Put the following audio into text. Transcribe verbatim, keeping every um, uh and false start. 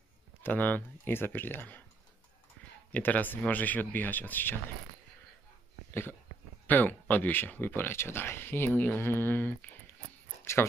Tanan i zapierdzielamy. I teraz może się odbijać od ściany. Tylko peł, odbił się i poleciał dalej. Ciekawe,